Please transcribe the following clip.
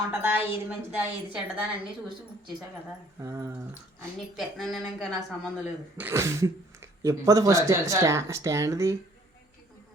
ఉంటుందా, ఏది మంచిదా, ఏది చెడ్డదా అని అన్నీ చూసి బుక్ చేశా కదా. అన్ని పెట్టినాను, ఇంకా నాకు సంబంధం లేదు. ఎప్పుడు ఫస్ట్ స్టాండ్ది.